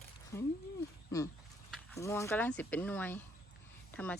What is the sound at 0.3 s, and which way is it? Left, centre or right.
Speech, centre.